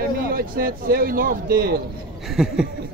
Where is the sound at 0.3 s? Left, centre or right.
Right.